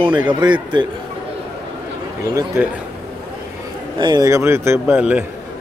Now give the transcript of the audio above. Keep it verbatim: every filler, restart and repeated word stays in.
Le caprette, le caprette, eh, le caprette che belle.